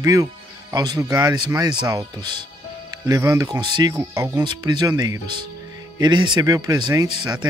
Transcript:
Subiu aos lugares mais altos, levando consigo alguns prisioneiros. Ele recebeu presentes até